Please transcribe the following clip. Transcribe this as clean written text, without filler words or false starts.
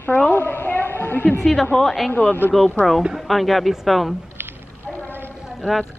Pro. We can see the whole angle of the GoPro on Gabby's phone. That's